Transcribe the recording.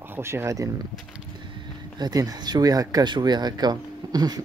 اخوشي غادي شوية هكا شوية هكا.